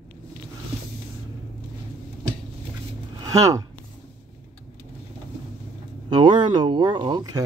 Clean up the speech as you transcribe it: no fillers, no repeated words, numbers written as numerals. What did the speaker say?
Huh. Now where in the world? Okay.